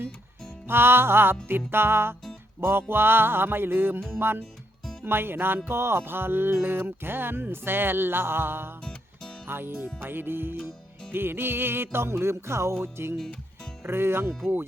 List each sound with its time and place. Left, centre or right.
0.7 s music: right
8.8 s music: centre
9.5 s music: right
13.8 s speech: right